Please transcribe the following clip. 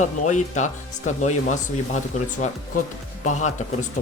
Складної та складної масової багатокористувацької.